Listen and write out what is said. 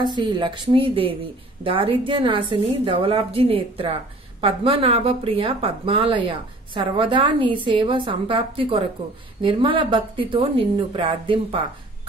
శ్రీ లక్ష్మీదేవి దారిద్ర్యనాశిని ధవలాబ్జి నేత్ర పద్మనాభప్రియ పద్మాలయ సర్వదా నీ సేవ సంప్రాప్తి కొరకు నిర్మల భక్తితో నిన్ను ప్రార్థింప.